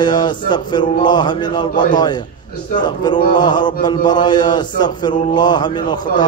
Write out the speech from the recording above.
استغفر الله من البطايا، استغفر الله رب البرايا، استغفر الله من الخطايا.